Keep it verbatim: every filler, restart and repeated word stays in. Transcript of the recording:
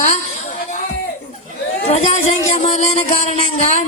ప్రజా సంఖ్య మొదలైన కారణంగా.